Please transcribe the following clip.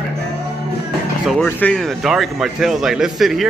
So we're sitting in the dark and Martel's like, let's sit here.